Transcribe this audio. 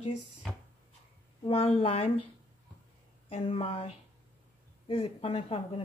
One lime and this is the pineapple I'm going to.